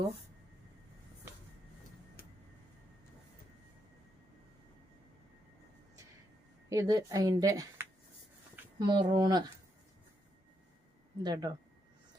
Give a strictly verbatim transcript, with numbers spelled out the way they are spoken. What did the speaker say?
ഇത് അതിന്റെ മൊറൂണ് ഇതാട്ടോ.